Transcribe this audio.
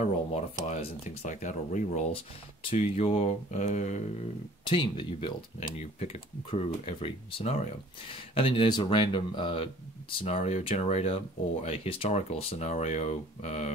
Roll modifiers and things like that, or re-rolls to your team that you build, and you pick a crew every scenario. And then there's a random scenario generator or a historical scenario.